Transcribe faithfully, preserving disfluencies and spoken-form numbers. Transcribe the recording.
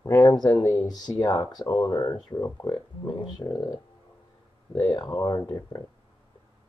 Rams and the Seahawks owners real quick. Make sure that they are different.